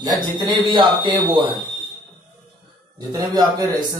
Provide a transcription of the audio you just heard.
या जितने भी आपके वो हैं, जितने भी आपके रेजिस्टेंस।